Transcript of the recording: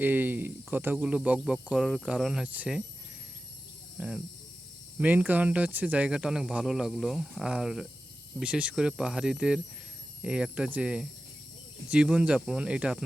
এই কথাগুলো বক বক করার কারণ হচ্ছে, মেইন কারণটা হচ্ছে জায়গাটা অনেক ভালো লাগলো। আর বিশেষ করে পাহাড়িদের এই একটা যে জীবনযাপন, এটা।